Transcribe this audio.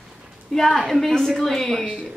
Yeah, and basically